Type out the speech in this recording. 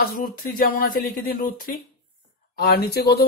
Root three যেমন আছে লিখে দিন রুট থ্রি, আর নিচে কত?